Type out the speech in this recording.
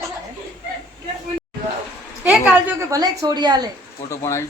એક આલજો કે ભલે એક છોડી આલે. ફોટો પણ આવી.